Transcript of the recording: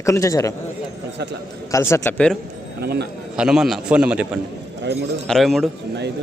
ఎక్కడి నుంచి వచ్చారు? కలసట్ల. పేరు? హనుమన్న. హనుమన్న. ఫోన్ నెంబర్ చెప్పండి. 63 63. 05.